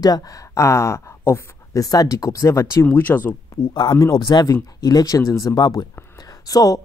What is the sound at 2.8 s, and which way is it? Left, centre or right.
Speech, left.